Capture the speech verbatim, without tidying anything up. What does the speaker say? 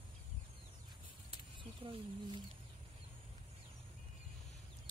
சூப்பராக.